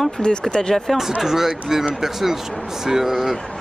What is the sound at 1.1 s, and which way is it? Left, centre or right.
Speech, centre.